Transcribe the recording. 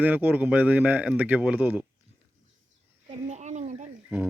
ഇതിങ്ങനെ കോർക്കുമ്പോൾ ഇതിങ്ങനെ എന്തൊക്കെയോ പോലെ തോന്നും.